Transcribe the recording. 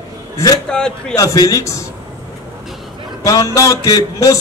VK a cru à Félix pendant que.